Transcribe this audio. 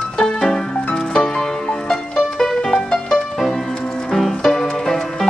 (no speech)